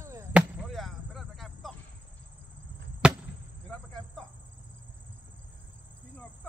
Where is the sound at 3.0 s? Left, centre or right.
Centre.